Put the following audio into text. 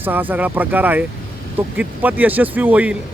हा सगळा प्रकार आहे तो कितपत यशस्वी होईल?